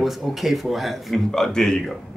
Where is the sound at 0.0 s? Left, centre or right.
Centre.